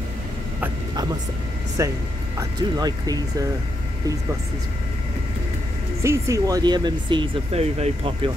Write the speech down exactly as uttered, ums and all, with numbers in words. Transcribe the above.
I, I must say, I do like these, uh, these buses. C C why the M M Cs are very, very popular.